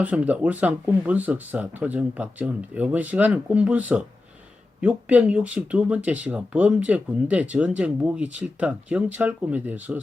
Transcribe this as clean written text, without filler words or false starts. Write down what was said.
반갑습니다. 울산 꿈분석사 토정 박정훈입니다. 이번 시간은 꿈분석 662번째 시간 범죄, 군대, 전쟁, 무기, 7탄, 경찰 꿈에 대해서